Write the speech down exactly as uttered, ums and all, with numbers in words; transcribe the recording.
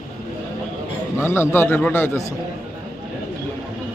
దానిలో అంతా నిలబడ్డా చేస్తాం.